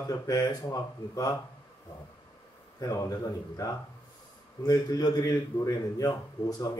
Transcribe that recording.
협회 성악분과 테너 원대선입니다. 오늘 들려드릴 노래는요, 보성.